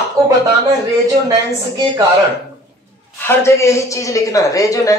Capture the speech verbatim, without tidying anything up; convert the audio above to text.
आपको बताना रेजोनेंस के कारण, हर जगह यही चीज लिखना, रेजोनेंस।